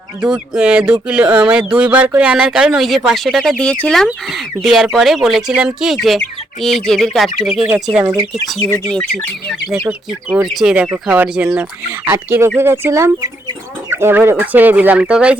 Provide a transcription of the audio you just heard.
2 kilo মানে দুইবার করে আনার কারণ ওই যে 500 টাকা দিয়েছিলাম, দেওয়ার পরে বলেছিলাম কি যে এই যে এদেরকে আটকে রেখে গেছিলাম, এদেরকে ছেড়ে দিয়েছি। দেখো কি করছে, দেখো খাওয়ার জন্য আটকে রেখে গেছিলাম, এবার ছেড়ে দিলাম। তো গাইস।